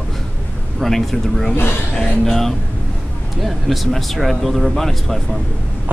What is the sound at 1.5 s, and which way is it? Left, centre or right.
Speech, left.